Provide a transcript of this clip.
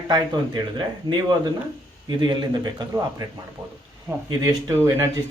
ಆಯಿತು ಅಂತ ಹೇಳಿದ್ರೆ ನೀವು ಅದನ್ನು ಇದು ಎಲ್ಲಿಂದ ಬೇಕಾದರೂ ಆಪ್ರೇಟ್ ಮಾಡ್ಬೋದು. ಇದು ಎಷ್ಟು ಎನರ್ಜಿ.